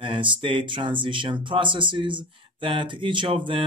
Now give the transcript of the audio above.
state transition processes that each of them